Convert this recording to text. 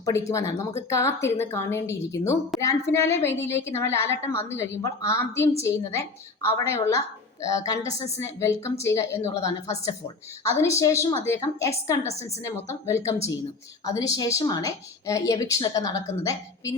പിടിക്കുമെന്നാണ്. നമുക്ക് കാത്തിരുന്ന് കാണേണ്ടിയിരിക്കുന്നു. Grand finale വേദിയിലേക്ക് നമ്മൾ ലാലേട്ടൻ വന്നു കഴിയുമ്പോൾ ആദ്യം ചെയ്യുന്നത് അവിടെയുള്ള കണ്ടസ്റ്റൻസിനെ welcome ചെയ്യുക എന്നുള്ളതാണ് first of all. അതിനുശേഷം അദ്ദേഹം എക്സ് കണ്ടസ്റ്റൻസിനെ മൊത്തം welcome ചെയ്യുന്നു. അതിനുശേഷമാണ് എവിക്ഷനൊക്കെ നടക്കുന്നത്.